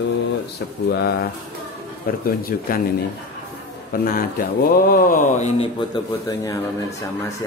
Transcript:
Sebuah pertunjukan ini pernah ada. Wow, ini foto-fotonya pemirsa, masih.